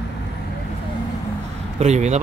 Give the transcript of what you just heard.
Pero yo vi una